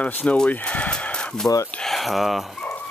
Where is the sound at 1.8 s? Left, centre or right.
Centre.